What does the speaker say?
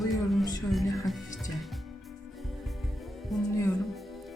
Alıyorum şöyle hafifçe. Unluyorum.